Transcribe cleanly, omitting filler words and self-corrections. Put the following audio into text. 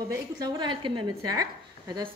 الوبائي، قلت لها وراها الكمامة تاعك. هذا.